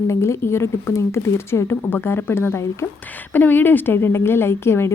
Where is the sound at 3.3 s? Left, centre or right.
Left.